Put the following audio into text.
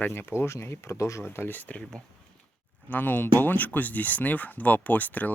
Середнє положення і продовжувати далі стрільбу. На новому балончику здійснив два постріли.